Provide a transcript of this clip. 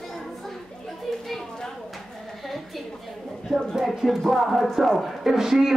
Back by her toe. If she.